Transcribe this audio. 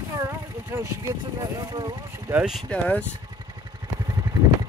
All right, until she gets in that number 11. She does, she does.